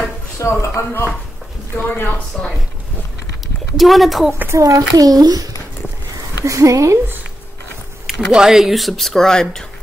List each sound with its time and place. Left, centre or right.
0.4 s speech: left
2.0 s speech: left
3.7 s speech: centre
4.5 s a child's voice: right
6.4 s speech: right
8.1 s speech: centre